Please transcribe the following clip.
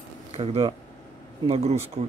Когда нагрузку